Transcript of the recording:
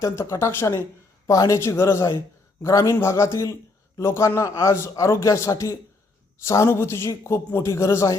अत्यंत कटाक्षाने पाहण्याची गरज आहे. ग्रामीण भागातील लोकांना आज आरोग्यासाठी सहानुभूतीची खूप मोठी गरज आहे.